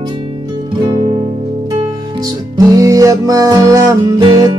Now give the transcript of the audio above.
Setiap malam.